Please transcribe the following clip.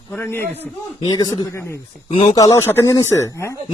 ওরা নিয়ে গেছে। নিয়ে গেছে। নিয়ে গেছে। নৌকালাও সাথে নিয়ে নিছে? হ্যাঁ।